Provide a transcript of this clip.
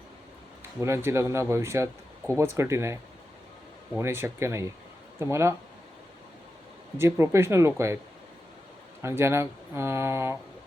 मुलांची लग्न भविष्यात खूपच कठीण आहे, होणे शक्य नाही आहे. तर मला जे प्रोफेशनल लोकं आहेत आणि ज्यांना.